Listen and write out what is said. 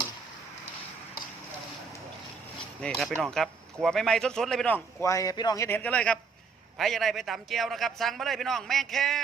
นี่ครับพี่น้องครับ ขั่วใหม่ๆ สดๆ เลยพี่น้อง ขั่วให้พี่น้องเห็นๆ กันเลยครับ ใครอยากได้ไปตำแจ่วนะครับ สั่งมาเลยพี่น้อง แมงแค